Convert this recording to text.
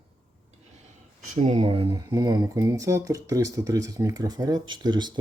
Що ми маємо? Ми маємо конденсатор 330 мікрофарад, 400.